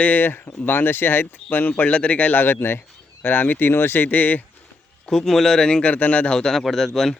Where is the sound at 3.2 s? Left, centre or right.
Left.